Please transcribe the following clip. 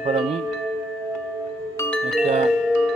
এরপর আমি একটা।